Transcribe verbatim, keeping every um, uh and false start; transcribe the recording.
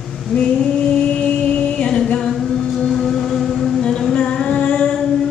Me and a gun and a man.